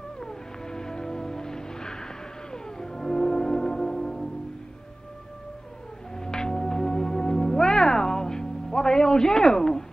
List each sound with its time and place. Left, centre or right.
0.2 s music: left
6.1 s music: left